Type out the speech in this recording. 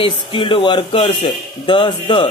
Skilled workers. Thus the